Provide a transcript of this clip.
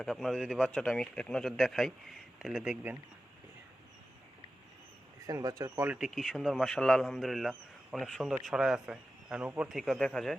আপনারা যদি বাচ্চাটা আমি এক নজর দেখাই তাহলে দেখবেন, দেখছেন বাচ্চার কোয়ালিটি কি সুন্দর, মাশাআল্লাহ আলহামদুলিল্লাহ, অনেক সুন্দর ছড়ায় আছে। আর উপর থেকে দেখা যায়।